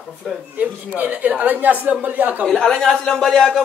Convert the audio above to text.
I la Ala ɲaasilanbaliyaa kamma. I la Ala ɲaasilanbaliyaa kamma.